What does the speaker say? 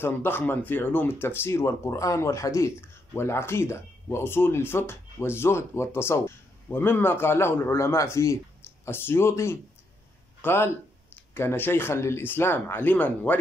ضخما في علوم التفسير والقرآن والحديث والعقيدة وأصول الفقه والزهد والتصوف. ومما قاله العلماء فيه السيوطي قال: كان شيخا للإسلام عالما.